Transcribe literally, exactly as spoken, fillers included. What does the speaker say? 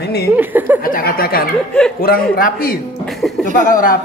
Ini acak-acakan, kurang rapi. Coba kalau rapi.